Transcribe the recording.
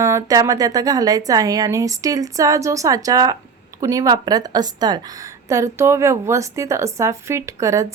त्यामध्ये आता घालायचा आहे. आणि स्टीलचा जो साचा कुणी वापरत असताल तर तो व्यवस्थित असा फिट करत.